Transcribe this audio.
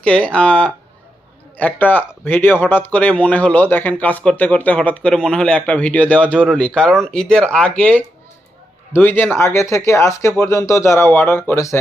একটা ভিডিও হঠাৎ করে মনে হলো, দেখেন কাজ করতে করতে হঠাৎ করে মনে হলো একটা ভিডিও দেওয়া জরুরি, কারণ ঈদের আগে 2 দিন আগে থেকে আজকে পর্যন্ত যারা অর্ডার করেছেন।